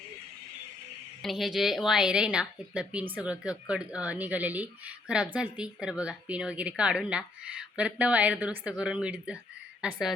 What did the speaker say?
आणि हे जे वायर आहे ना, इथलं पिन सगळं कड निघालेली, खराब झालती. तर बघा, पिन वगैरे काढून ना परत ना वायर दुरुस्त करून मीठ असं.